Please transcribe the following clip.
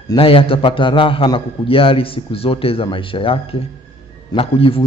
Naye atapata raha na kukujali siku zote za maisha yake na kujivunia.